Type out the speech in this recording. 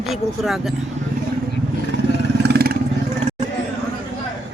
Tea கொடுக்குறாங்க.